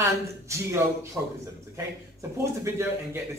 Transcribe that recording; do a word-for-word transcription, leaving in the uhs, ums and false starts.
And geotropisms, okay? So pause the video and get this.